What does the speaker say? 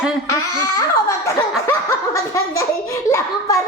Ah, magkangkay lampara.